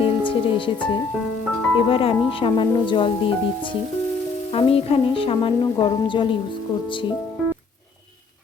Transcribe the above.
তেল ছেড়ে এসেছে। এবার আমি সামান্য জল দিয়ে দিচ্ছি। আমি এখানে সামান্য গরম জল ইউজ করছি।